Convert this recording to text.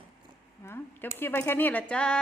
นะจบคลิปไว้แค่นี้แหละจ้า